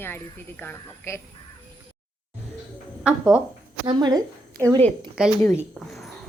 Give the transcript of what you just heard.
ആടിയെത്തിയിട്ട് കാണാം. ഓക്കെ, അപ്പോൾ നമ്മൾ എവിടെ എത്തി? കല്ലൂരി.